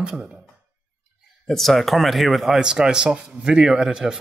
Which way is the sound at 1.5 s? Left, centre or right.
Centre.